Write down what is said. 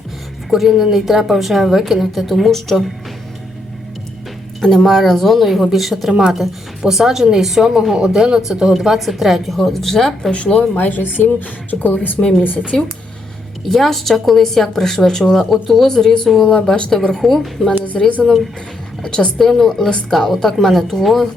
Вкорінений треба вже викинути, тому що немає резону його більше тримати. Посаджений 7.11.23. Вже пройшло майже 7 чи коло 8 місяців. Я ще колись як пришвидшувала, оту зрізувала, бачите, вверху в мене зрізано частину листка. Отак в мене того.